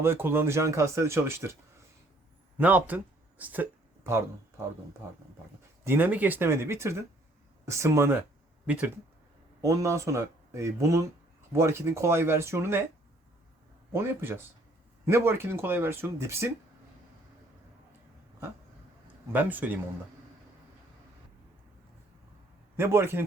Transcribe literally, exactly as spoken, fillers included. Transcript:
Kullanacağın kasları çalıştır. Ne yaptın? St- pardon, pardon, pardon, pardon. Dinamik esnemeni bitirdin. Isınmanı bitirdin. Ondan sonra e, bunun bu hareketin kolay versiyonu ne? Onu yapacağız. Ne bu hareketin kolay versiyonu? Dips'in. Ha? Ben mi söyleyeyim onda? Ne bu hareketin?